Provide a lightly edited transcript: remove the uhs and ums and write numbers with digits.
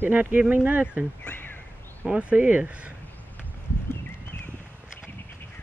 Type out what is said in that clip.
Didn't have to give me nothing. What's this?